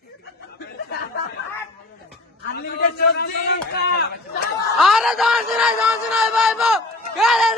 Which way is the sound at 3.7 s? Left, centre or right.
Left.